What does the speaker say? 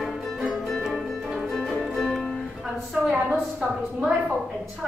I'm sorry, I must stop. It's my fault entirely.